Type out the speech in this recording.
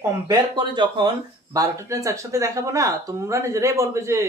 Compare করে যখন 12টা tense একসাথে দেখাবো না, তোমরা নিজেরাই বলবে যে।